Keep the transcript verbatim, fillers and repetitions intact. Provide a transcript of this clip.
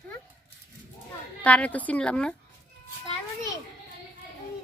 কারে তো চিনলাম না।